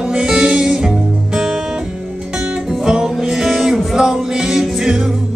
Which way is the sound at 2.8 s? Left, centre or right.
Centre.